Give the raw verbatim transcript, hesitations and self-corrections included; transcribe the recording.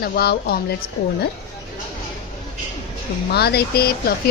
Wow omelettes owner. మాదైతే fluffy.